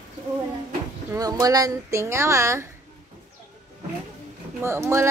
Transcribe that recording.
Mulanting, awa.